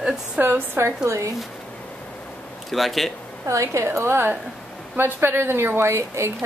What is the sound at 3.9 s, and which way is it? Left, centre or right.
A woman's voice, right.